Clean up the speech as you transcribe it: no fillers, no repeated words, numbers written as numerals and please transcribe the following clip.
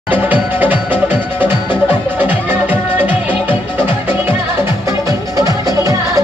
(no speech)